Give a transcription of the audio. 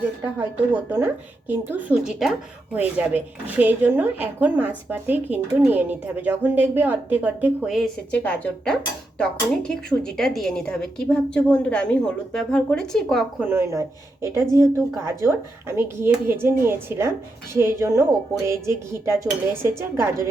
গাজরটা হয়তো হতো না, কিন্তু সুজিটা হয়ে যাবে। সেই জন্য এখন মাঝপাতেই কিন্তু নিয়ে নিতে হবে। যখন দেখবে অর্ধেক অর্ধেক হয়ে এসেছে গাজরটা, তখনই ঠিক সুজিটা দিয়ে নিতে হবে। কি ভাবছো বন্ধুরা, আমি হলুদ ব্যবহার করেছি? কখনোই নয়। এটা যেহেতু গাজর আমি ঘিয়ে ভেজে নিয়েছিলাম, সেই জন্য ওপরে যে ঘিটা চলে এসেছে গাজরের।